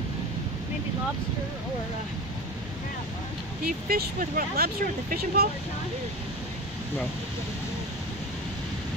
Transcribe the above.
Maybe lobster or crab. Do you fish with lobster with a fishing pole? No.